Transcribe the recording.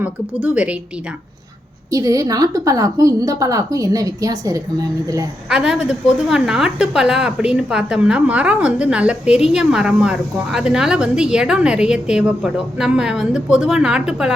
நமக்கு புது வெரைட்டி தான். இது நாட்டு பலாக்கும் இந்த பலாக்கும் என்ன வித்தியாசம் இருக்குது மேம் இதில்? அதாவது பொதுவாக நாட்டு பலா அப்படின்னு பார்த்தோம்னா மரம் வந்து நல்ல பெரிய மரமாக இருக்கும். அதனால வந்து இடம் நிறைய தேவைப்படும். நம்ம வந்து பொதுவாக நாட்டு பலா.